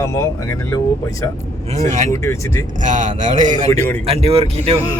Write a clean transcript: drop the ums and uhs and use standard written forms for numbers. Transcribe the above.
അങ്ങനെല്ലോ പൈസ കൂട്ടി വെച്ചിട്ട് നമ്മള് അണ്ടി പെറുക്കിയിട്ടും.